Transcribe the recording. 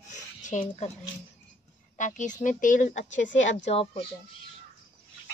छेन कर रहे हैं ताकि इसमें तेल अच्छे से एब्जॉर्ब हो जाए।